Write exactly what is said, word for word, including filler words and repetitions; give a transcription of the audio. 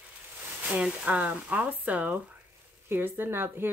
And um, also, here's another, here's